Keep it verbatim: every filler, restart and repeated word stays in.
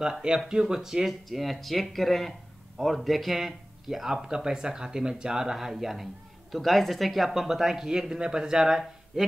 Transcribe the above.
F T O को check check करें और देखें कि आपका पैसा खाते में जा रहा है या नहीं। तो गाइस जैसे कि आपको हम बताएं कि एक दिन में पैसा जा रहा है, एक।